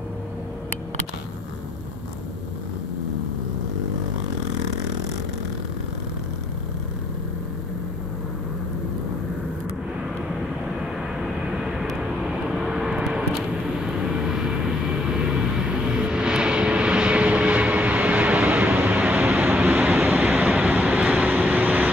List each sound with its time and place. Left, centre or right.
11.5 s vehicle: centre; by 21.9 s right